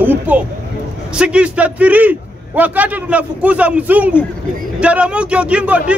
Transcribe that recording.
Upo 63 wakati tunafukuza mzungu Jaramogi Oginga Odinga.